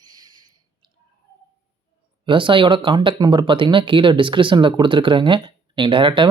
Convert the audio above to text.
விவசாயியோட contact number பார்த்தீங்கன்னா கீழே டிஸ்கிரிப்ஷனில் கொடுத்துருக்குறேங்க. நீங்கள் டேரெக்டாகவே.